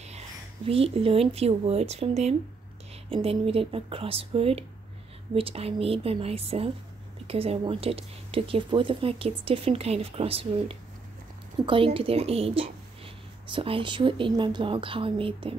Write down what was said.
We learned few words from them, and then we did a crossword, which I made by myself because I wanted to give both of my kids different kind of crossword according to their age. So I'll show in my blog how I made them.